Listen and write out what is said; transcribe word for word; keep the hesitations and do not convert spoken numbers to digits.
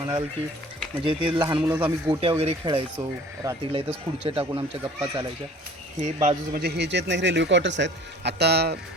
म्हणाल की म्हणजे ते लहान मुलांचं आम्ही गोट्या वगैरे खेळायचो रात्रीला, इथंच खुर्च्या टाकून आमच्या गप्पा चालायच्या. हे बाजूचं म्हणजे हे जे आहेत ना, हे रेल्वे क्वार्टर्स आहेत आता.